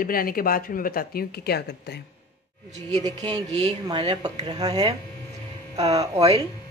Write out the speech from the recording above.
बनाने के बाद फिर मैं बताती हूँ कि क्या करता है। जी ये देखें, ये हमारा पक रहा है ऑयल।